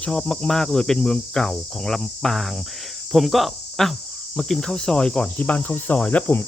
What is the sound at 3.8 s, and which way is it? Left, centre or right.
Cricket, centre.